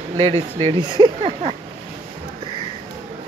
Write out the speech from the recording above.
Ladies ladies.